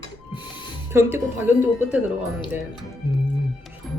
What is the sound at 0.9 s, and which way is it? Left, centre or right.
Speech, centre.